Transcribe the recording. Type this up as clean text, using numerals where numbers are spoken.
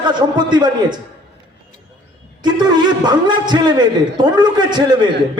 সম্পত্তি বানিয়েছে। কিন্তু এই বাংলার ছেলে মেয়েদের, তমলুকের ছেলে মেয়েদের।